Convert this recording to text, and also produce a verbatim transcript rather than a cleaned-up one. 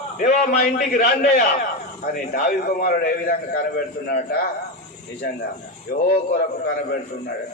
దేవా మా ఇంటికి రాండయ్యా అని దావీదు కుమారుడు ఏ విధంగా కనిపెడుతున్నాడట? నిజంగా యెహోవా కొరకు కనిపెడుతున్నాడు.